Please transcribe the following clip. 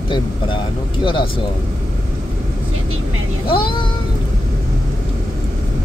Temprano, ¿qué horas son? 7:30. ¡Ah!